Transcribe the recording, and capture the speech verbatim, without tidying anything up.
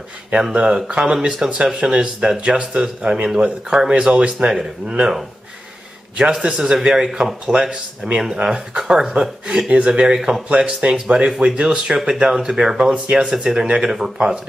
And the common misconception is that justice, I mean, karma is always negative. No. Justice is a very complex, I mean, uh, karma is a very complex thing, but if we do strip it down to bare bones, yes, it's either negative or positive.